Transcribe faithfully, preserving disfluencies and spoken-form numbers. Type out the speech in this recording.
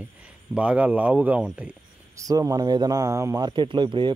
బాగా లావుగా ఉంటాయి. సో మనం ఏదైనా మార్కెట్లో ఇప్పుడు ఏ